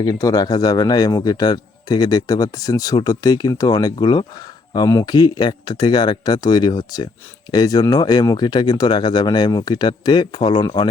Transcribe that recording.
কিন্তু রাখা যাবে না। এই মুখিটার থেকে দেখতে পাচ্ছেন ছোটোতেই কিন্তু অনেকগুলো মুখী একটা থেকে আরেকটা তৈরি হচ্ছে। এই জন্য এই মুখিটা কিন্তু রাখা যাবে না। এই মুখিটাতে ফলন অনেক।